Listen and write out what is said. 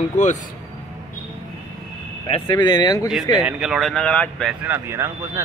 अंकुश पैसे भी देने हैं अंकुश इसके। बहन के लौड़े ने अगर आज पैसे ना दिए ना अंकुश ने।